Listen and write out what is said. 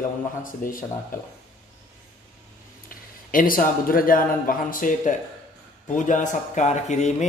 උන්වහන්සේ දේශනා කළා. එනිසා බුදුරජාණන් වහන්සේට පූජා සත්කාර කිරීමේ.